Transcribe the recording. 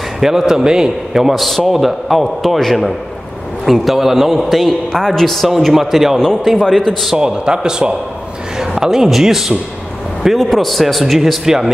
Ela também é uma solda autógena, então ela não tem adição de material, não tem vareta de solda, tá, pessoal? Além disso, pelo processo de resfriamento,